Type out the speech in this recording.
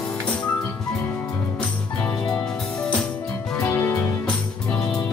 (no speech)